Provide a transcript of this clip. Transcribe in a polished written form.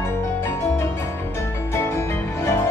(no speech)